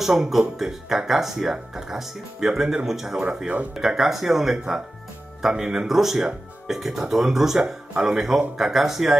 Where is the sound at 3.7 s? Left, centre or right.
Centre.